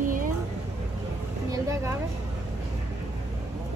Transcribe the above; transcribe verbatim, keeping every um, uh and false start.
Miel, miel de agave.